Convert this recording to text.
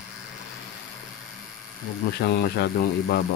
Huwag mo siyang masyadong ibaba.